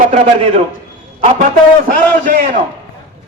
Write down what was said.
ಪತ್ರ ಬರೆದಿದ್ರು. ಆ ಪತ್ರದ ಸಾರಾಂಶ ಏನು?